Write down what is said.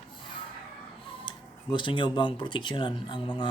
Gusto nyo bang proteksyonan ang mga